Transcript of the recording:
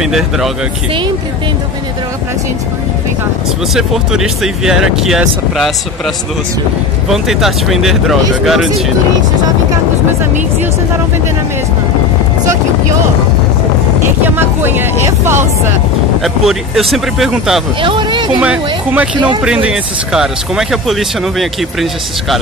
Vender droga aqui. Sempre tentam vender droga pra gente quando a gente vem cá. Se você for turista e vier aqui a essa praça, Praça do Rossio, vão tentar te vender droga, garantido. Mesmo não sendo turista, já vim cá com os meus amigos e eles tentaram vender na mesma. Só que o pior é que a maconha é falsa. Eu sempre perguntava, É orégano, como é que não prendem esses caras? Como é que a polícia não vem aqui e prende esses caras?